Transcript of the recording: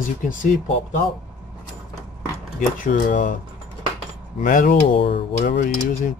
As you can see, popped out. Get your metal or whatever you're using.